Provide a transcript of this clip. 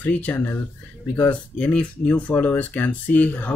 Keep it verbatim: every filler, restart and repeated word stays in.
Free channel, because any new followers can see how.